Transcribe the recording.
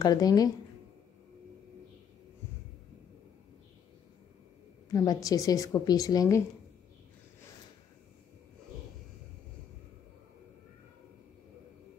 कर देंगे। अब अच्छे से इसको पीस लेंगे।